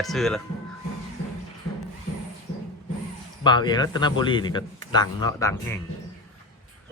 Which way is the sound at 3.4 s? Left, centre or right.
Centre.